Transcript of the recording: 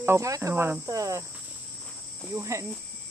Oh, talk about the UN.